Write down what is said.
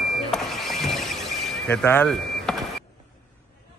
¿Qué tal?